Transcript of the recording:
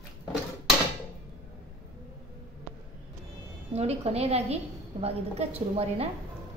ನೋಡಿ, ಕೊನೆಯದಾಗಿ ಇವಾಗ ಇದಕ್ಕೆ ಚುರುಮರಿನ.